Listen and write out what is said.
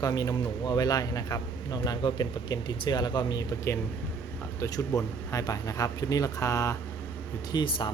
ก็มีนมหนูเอาไว้ไล่นะครับ นอกนั้นก็เป็นประเก็นตีนเสื้อแล้วก็มีประเก็น ตัวชุดบนให้ไปนะครับ ชุดนี้ราคาอยู่ที่